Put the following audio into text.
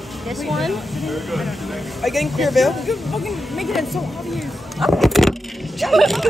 This one. Are you getting clear view? You're fucking making it so obvious.